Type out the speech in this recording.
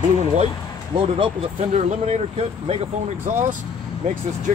Blue and white, loaded up with a fender eliminator kit, megaphone exhaust, makes this